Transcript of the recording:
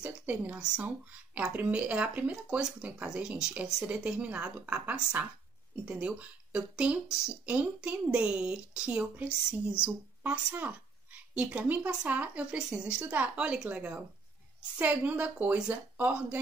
Ter determinação é a primeira coisa que eu tenho que fazer, gente, é ser determinado a passar, entendeu? Eu tenho que entender que eu preciso passar. E pra mim passar, eu preciso estudar. Olha que legal. Segunda coisa,